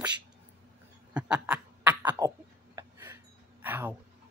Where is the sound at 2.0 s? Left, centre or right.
Centre.